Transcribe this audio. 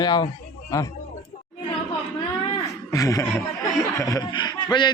ไม่เอาอ่ะ ไม่ใช่